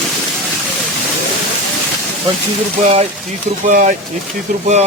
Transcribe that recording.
25 रुपये, 30 रुपये, 31 रुपये.